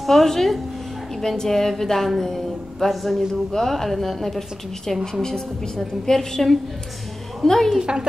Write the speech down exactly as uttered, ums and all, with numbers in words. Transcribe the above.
Tworzy i będzie wydany bardzo niedługo, ale na, najpierw oczywiście musimy się skupić na tym pierwszym. No i